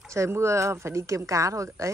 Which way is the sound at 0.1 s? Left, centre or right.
Right.